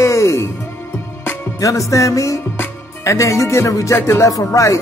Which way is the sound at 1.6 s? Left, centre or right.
Left.